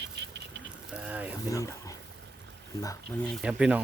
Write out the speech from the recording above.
ไปครับพี่น้อง เห็นบ่ บ่ใหญ่ ครับพี่น้อง